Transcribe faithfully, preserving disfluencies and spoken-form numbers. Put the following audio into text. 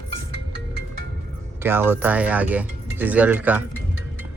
क्या होता है आगे रिजल्ट का।